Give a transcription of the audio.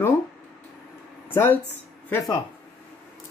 Salz, Pfeffer.